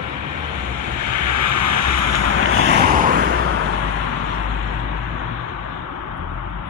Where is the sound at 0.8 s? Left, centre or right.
Right.